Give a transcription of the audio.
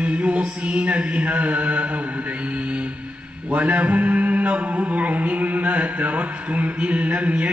يوصين بها أو دين، ولهن الربع مما تركتم إن لم.